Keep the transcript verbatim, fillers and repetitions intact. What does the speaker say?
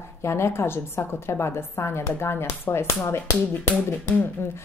Ja ne kažem svako treba da sanja, da ganja svoje snove, idi, udri, mm, mm.